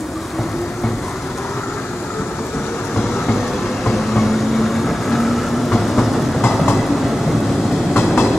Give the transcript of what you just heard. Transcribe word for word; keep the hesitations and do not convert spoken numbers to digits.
(no speech)